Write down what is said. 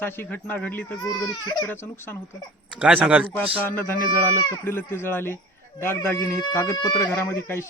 अशी घटना घडली तर गोरगरीब शेतकऱ्याचं नुकसान होतं. काय सांगाल? लाखो रुपयाचं अन्नधान्य जळालं, कपडे लत्ते जळाले, दागदागिने, कागदपत्र घरामध्ये काही.